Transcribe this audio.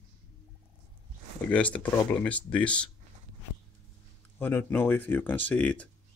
I guess the problem is this. I don't know if you can see it.